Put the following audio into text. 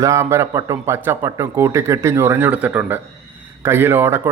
പീതാംബരപ്പട്ടും പച്ചപ്പട്ടും കൂട്ടിക്കെട്ടി ഞൊറിഞ്ഞെടുത്തിട്ടുണ്ട്. കയ്യിൽ.